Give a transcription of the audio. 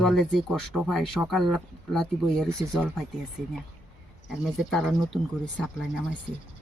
জলে যে কষ্ট পায়, সকাল রাতি বইয়া রয়েছে, জল পাইতে আসি না। এর মধ্যে তারা নতুন করে সাপ্লাই নামাইছে।